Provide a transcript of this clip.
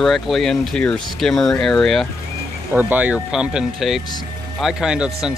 Directly into your skimmer area or by your pump intakes. I kind of, since